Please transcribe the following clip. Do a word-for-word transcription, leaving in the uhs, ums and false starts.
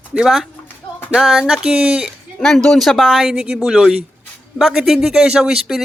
Di ba? Na naki nandun sa bahay ni Quiboloy. Bakit hindi kayo sa West